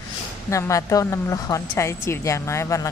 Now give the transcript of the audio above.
นำมาต้มน้ำร้อนใช้จิบอย่างน้อยวันละ